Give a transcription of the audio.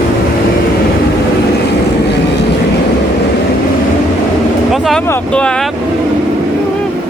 เขาซ้อมออกตัวครับ